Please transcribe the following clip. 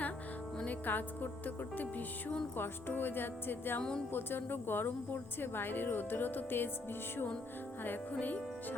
মানে কাজ করতে করতে ভীষণ কষ্ট হয়ে যাচ্ছে, যেমন প্রচণ্ড গরম পড়ছে, বাইরে রোদেরও তো তেজ ভীষণ। আর এখন এই